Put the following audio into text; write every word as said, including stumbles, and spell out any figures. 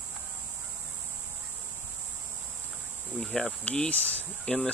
We have geese in the